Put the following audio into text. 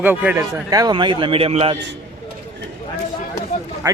गाव खेड्याचा. काय भाव मागितला मीडियमला आज?